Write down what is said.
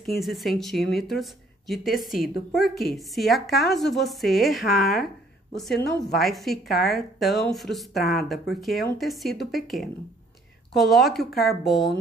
15 centímetros de tecido. Porque se acaso você errar, você não vai ficar tão frustrada, porque é um tecido pequeno. Coloque o carbono.